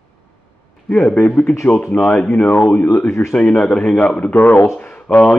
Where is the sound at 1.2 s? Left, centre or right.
Left.